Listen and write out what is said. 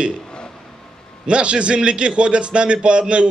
Наши земляки ходят с нами по одной.